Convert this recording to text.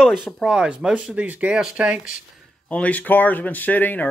Really surprised. Most of these gas tanks on these cars have been sitting.